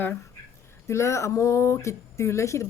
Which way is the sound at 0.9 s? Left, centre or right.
Left.